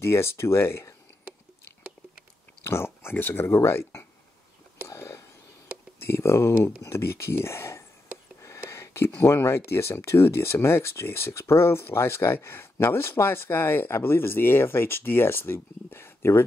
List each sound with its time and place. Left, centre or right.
0.0 s speech: left
2.6 s speech: left
4.8 s whispering: left
5.9 s speech: left
8.4 s a sound: left
9.7 s speech: left